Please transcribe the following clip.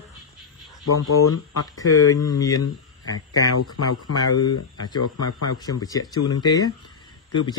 បងប្អូនអត់ឃើញមានអាកាវខ្មៅខ្មៅ អាចខ្មៅខ្មៅខ្ញុំបញ្ជាក់ជូននឹងទេ គឺបញ្ជា